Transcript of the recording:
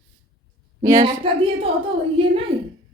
নিয়ে একটা দিয়ে তো অত ইয়ে নাই।